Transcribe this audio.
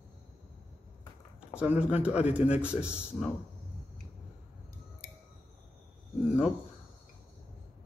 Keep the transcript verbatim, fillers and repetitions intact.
So I'm just going to add it in excess now. Nope.